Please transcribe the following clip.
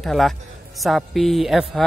Adalah sapi FH.